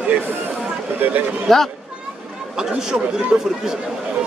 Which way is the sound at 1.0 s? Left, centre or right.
Right.